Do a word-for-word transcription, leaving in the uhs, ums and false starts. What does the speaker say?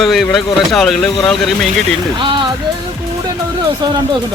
ഇവിടെ കുറേ ആളുകൾ, കുറേ ആൾക്കാർക്ക് മീൻ കിട്ടിയിട്ടുണ്ട്. ആ, അത് കൂടെ തന്നെ ഒരു ദിവസം രണ്ട് ദിവസം.